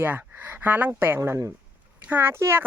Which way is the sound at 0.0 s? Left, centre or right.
Right.